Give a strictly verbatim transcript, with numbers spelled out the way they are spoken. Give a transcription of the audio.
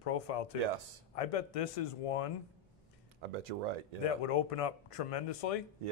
Profile to. Yes. I bet this is one I bet you're right. Yeah. that would open up tremendously.